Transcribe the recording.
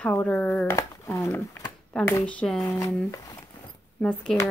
Powder, foundation, mascara.